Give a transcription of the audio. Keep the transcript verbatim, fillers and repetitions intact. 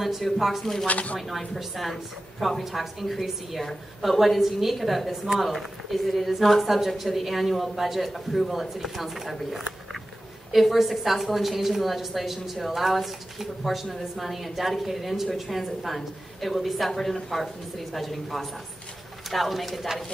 To approximately one point nine percent property tax increase a year. But what is unique about this model is that it is not subject to the annual budget approval at City Council every year. If we're successful in changing the legislation to allow us to keep a portion of this money and dedicate it into a transit fund, it will be separate and apart from the city's budgeting process. That will make it dedicated.